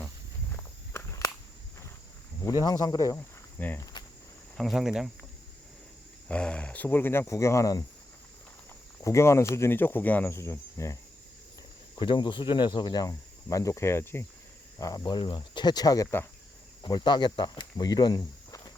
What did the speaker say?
우린 항상 그래요. 네. 항상 그냥 숲을 그냥 구경하는 수준이죠. 구경하는 수준. 예. 그 정도 수준에서 그냥 만족해야지. 아, 뭘 채취하겠다, 뭘 따겠다, 뭐 이런.